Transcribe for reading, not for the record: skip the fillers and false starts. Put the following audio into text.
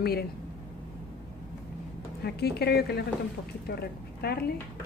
Miren, aquí creo yo que le falta un poquito recortarle.